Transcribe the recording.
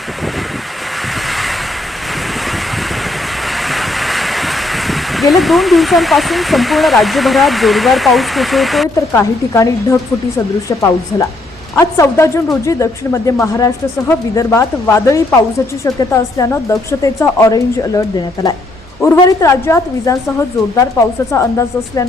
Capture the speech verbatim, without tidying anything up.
गेल्या दोन दिवसांपासून संपूर्ण राज्यभरात जोरदार पाऊस कोसळतोय, तर काही ठिकाणी ढगफुटी सदृश्य पाऊस झाला. आज चौदा जून रोजी दक्षिण मध्य महाराष्ट्रासह विदर्भात वादळी पावसाची शक्यता असल्यानं दक्षतेचा ऑरेंज अलर्ट देण्यात आलाय. उर्वरित राज्यात विजांसह जोरदार पावसाचा अंदाज असल्यानं.